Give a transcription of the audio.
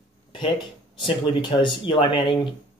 pick simply because Eli Manning.